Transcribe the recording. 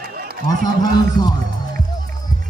অসাধারণ শট।